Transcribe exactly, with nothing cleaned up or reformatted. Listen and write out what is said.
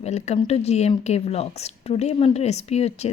Welcome to G M K vlogs. Today మన recipe వచ్చేసి.